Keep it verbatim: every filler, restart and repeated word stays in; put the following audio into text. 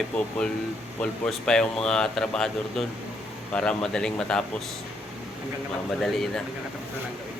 Full, full force pa yung mga trabahador doon para madaling matapos. Hanggang Madali na. Hanggang katapos na lang gawin.